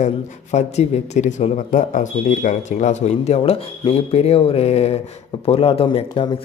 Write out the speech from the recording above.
Farzi web series வந்து பார்த்தா சொல்லியிருக்காங்க, சரிங்களா? ஸோ இந்தியாவோட மிகப்பெரிய ஒரு பொருளாதாரம் எக்கனாமிக்ஸ்.